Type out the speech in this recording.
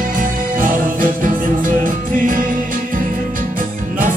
Cada vez que pienso en ti.